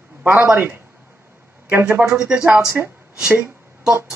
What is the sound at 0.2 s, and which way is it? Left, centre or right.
Speech, right.